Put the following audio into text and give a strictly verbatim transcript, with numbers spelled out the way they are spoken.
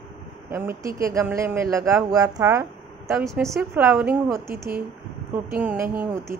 यह मिट्टी के गमले में लगा हुआ था, तब इसमें सिर्फ फ्लावरिंग होती थी, फ्रूटिंग नहीं होती।